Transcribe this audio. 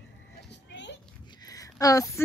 A